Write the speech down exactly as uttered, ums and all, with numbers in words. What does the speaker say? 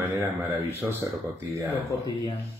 Manera maravillosa lo cotidiano. Lo cotidiano.